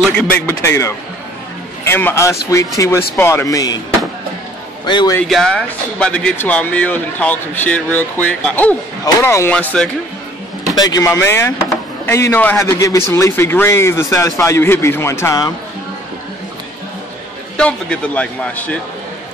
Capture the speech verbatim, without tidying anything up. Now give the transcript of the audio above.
Look at baked potato. And my unsweet tea with Spartamine. Anyway, guys, we about to get to our meals and talk some shit real quick. Oh, hold on one second. Thank you, my man. And you know I have to get me some leafy greens to satisfy you hippies one time. Don't forget to like my shit.